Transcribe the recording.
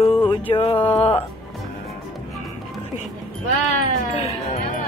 Ujo. Bye.